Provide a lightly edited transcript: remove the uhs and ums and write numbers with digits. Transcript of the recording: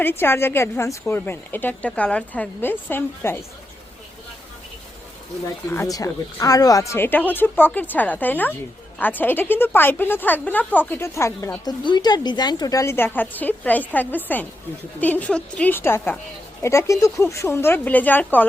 Charge আগে advance করবেন। এটা একটা কালার থাকবে, সেম প্রাইস। আচ্ছা, আরও আছে। এটা হচ্ছে পকেট ছাড়া, তাই না? আচ্ছা, এটা কিন্তু পাইপিংও থাকবে না, পকেটও থাকবে না। তো দুইটা ডিজাইন টোটালি দেখাচ্ছি, প্রাইস থাকবে সেম 330 টাকা। এটা কিন্তু খুব সুন্দর ব্লেজার কলার।